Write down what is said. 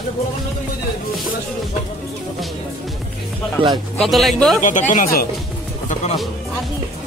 কত লাগবে? কতক্ষণ আছো? কতক্ষণ আছো?